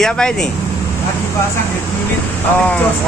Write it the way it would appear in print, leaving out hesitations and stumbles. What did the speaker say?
Apa ini? Lagi pasang head unit. Oh.